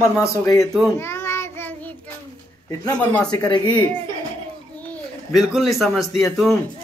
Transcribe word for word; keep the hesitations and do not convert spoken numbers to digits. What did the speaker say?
बदमाश हो गई है तुम, इतना बदमाशी करेगी, बिल्कुल नहीं समझती है तुम।